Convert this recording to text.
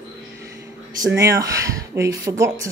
So now we forgot to